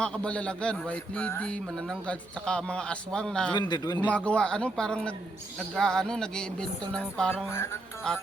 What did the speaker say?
Kabalalagan, White Lady, Manananggal, saka mga aswang na Duwende, duwende. gumagawa ano parang nag-iimbento ng parang.